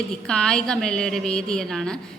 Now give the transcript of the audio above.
കായികമേളയുടെ വേദി ഏതാണ്?